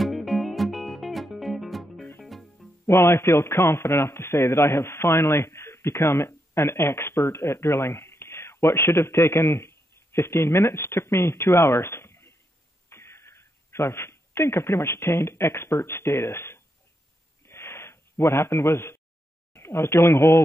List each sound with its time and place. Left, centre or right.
0.0 s music: centre
2.9 s a man's voice: left
17.5 s a sound: left
19.5 s speech: left